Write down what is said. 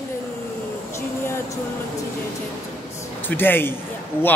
Junior tournament TJ Champions. Today? Yeah. Wow.